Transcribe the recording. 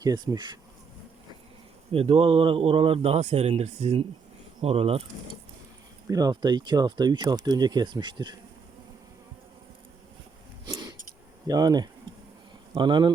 Kesmiş. Ve doğal olarak oralar daha serindir sizin oralar. Bir hafta, 2 hafta, 3 hafta önce kesmiştir. Yani ananın.